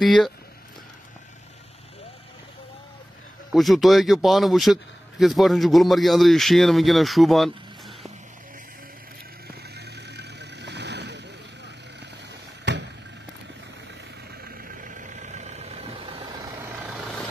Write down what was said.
یہِ۔ وٕچھِو، تُہۍ ہیٚکِو پانہٕ وٕچھِتھ کِتھ پٲٹھۍ چھُ گُلمرگہِ أنٛدرٕ یہِ شیٖن وٕنکیٚنَس شوٗبان۔